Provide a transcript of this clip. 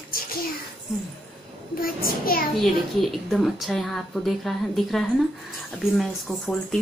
ये देखिए एकदम अच्छा यहाँ आपको दिख रहा है ना। अभी मैं इसको खोलती।